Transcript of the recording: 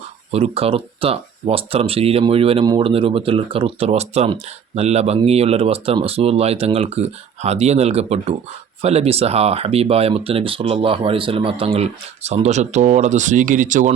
ഒരു കറുത്ത വസ്ത്രം, ശരീരം മുഴുവനും മൂടുന്ന രൂപത്തിലുള്ള കറുത്ത വസ്ത്രം, നല്ല ഭംഗിയുള്ളൊരു വസ്ത്രം റസൂലുള്ളാഹി തങ്ങൾക്ക് ഹദിയ നൽകപ്പെട്ടു. ഫലബിസഹ, ഹബീബായ മുത്തുനബി സല്ലല്ലാഹു അലൈഹി വസല്ലമ തങ്ങൾ സന്തോഷത്തോടത് സ്വീകരിച്ചുകൊണ്ട്.